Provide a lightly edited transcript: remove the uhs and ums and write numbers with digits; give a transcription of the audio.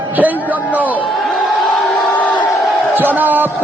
সেই জন্য জনাব।